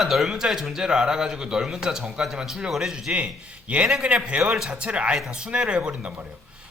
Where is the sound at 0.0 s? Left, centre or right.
Centre.